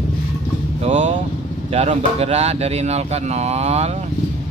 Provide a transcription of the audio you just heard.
Tuh, jarum bergerak dari 0 ke 0.